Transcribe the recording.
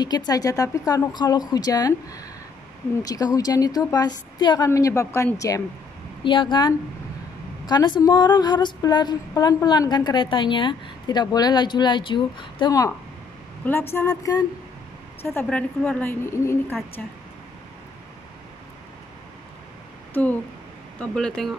Sedikit saja, tapi kalau hujan, jika hujan itu pasti akan menyebabkan jam, ya kan? Karena semua orang harus pelan-pelan kan keretanya, tidak boleh laju-laju. Tengok, gelap sangat kan? Saya tak berani keluar lah ini. Ini kaca. Tuh, tak boleh tengok.